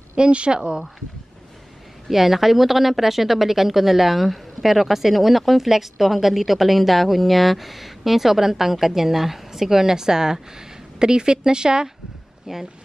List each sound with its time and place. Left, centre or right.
0.1 s speech: right
2.0 s speech: centre